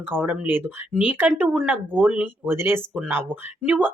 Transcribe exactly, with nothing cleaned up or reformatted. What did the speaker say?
కావడం లేదు. నీకంటూ ఉన్న గోల్ని వదిలేసుకున్నావు. నువ్వు.